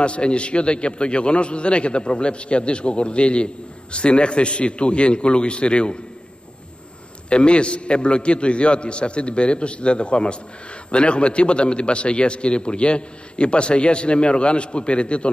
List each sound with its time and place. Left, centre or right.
0.0 s a man's voice: left
7.2 s a man's voice: left